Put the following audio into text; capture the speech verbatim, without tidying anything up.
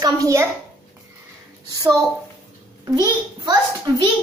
Come here. So we first we.